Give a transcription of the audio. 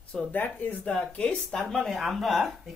So that is the case. তার মানে আমরা